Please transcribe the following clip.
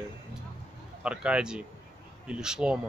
Аркадий или Шломо.